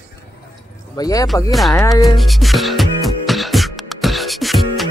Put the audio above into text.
भैया ये पकी ना है यार ये।